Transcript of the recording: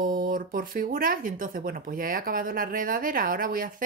Por figuras y entonces, bueno, pues ya he acabado la enredadera, ahora voy a hacer